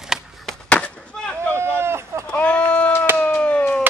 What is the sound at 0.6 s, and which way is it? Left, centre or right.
Chop, left.